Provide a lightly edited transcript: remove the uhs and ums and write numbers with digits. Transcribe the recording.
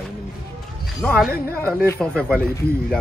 Non, ale ne ale ye fɛn o fɛn fɔ ale et puis il a.